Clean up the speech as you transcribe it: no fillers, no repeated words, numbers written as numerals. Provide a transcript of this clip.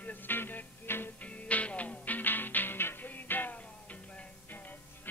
Disconnected the alarm. Cleaned out all the back.